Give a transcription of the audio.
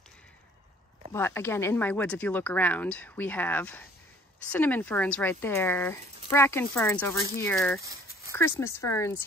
But again, in my woods, if you look around, we have cinnamon ferns right there, bracken ferns over here, Christmas ferns.